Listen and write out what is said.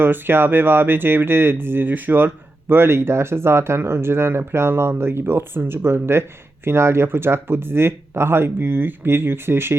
Ki AB ve ABC1'de de dizi düşüyor. Böyle giderse zaten önceden de planlandığı gibi 30. bölümde final yapacak bu dizi, daha büyük bir yükselişe.